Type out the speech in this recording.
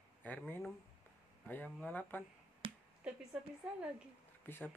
Air minum, ayam lalapan. Terpisah-pisah lagi. Terpisah.